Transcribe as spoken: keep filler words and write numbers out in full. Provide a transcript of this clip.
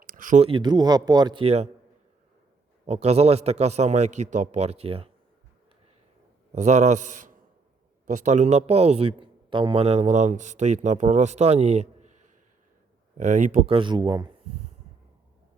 Що і друга партія оказалась така сама, як і та партія. Зараз поставлю на паузу, і там у мене вона стоїть на проростанні, е, і покажу вам.